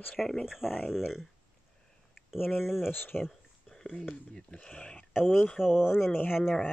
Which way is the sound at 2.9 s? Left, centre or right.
Left.